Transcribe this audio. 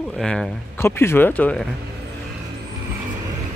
예, 커피 줘야죠. 예.